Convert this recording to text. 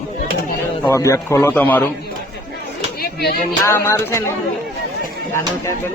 હવે બેગ ખોલો તમારું. આ અમારું છે ને, આનું.